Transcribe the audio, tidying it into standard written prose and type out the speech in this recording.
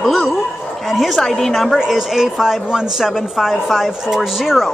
Blue, and his ID number is A5175540.